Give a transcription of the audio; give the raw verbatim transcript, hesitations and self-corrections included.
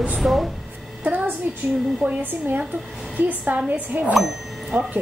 Estou transmitindo um conhecimento que está nesse review. Ok.